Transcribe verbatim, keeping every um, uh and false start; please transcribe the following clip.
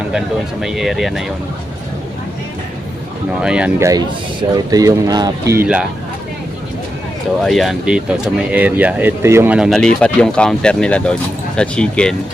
Hanggang doon sa may area na yon. No, ayan guys. So ito yung ah, pila. So ayan dito sa may area. Ito yung ano, nalipat yung counter nila doon sa chicken.